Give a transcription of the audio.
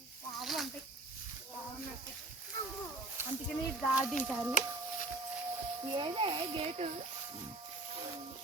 పాములు ఉంటాయి, పాములు ఉంటాయి. అందుకని గార్డించారు. ఏదే గేటు.